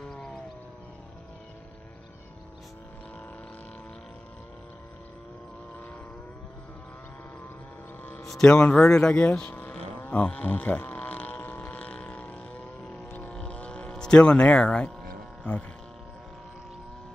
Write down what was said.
Still inverted, I guess? No. Oh, okay. Still in the air, right? Yeah. Okay.